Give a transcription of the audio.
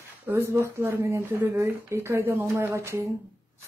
Өз убактылары менен төлөбөй, 2 айдан 10 айга чейин.